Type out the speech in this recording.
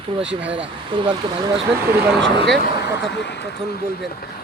প্রবাসী ভাইয়েরা, পরিবারকে ভালোবাসবেন, পরিবারের সঙ্গে কথোপকথন বলবেন।